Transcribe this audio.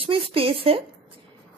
इसमें स्पेस है।